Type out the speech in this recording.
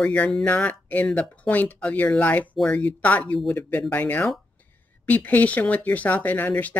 You're not in the point of your life where you thought you would have been by now. Be patient with yourself and understand.